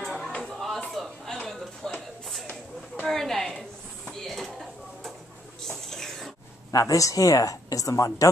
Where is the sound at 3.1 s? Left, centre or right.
Centre.